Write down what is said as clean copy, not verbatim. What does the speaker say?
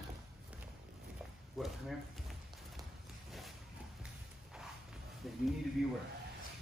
What, come here. That you need to be aware of.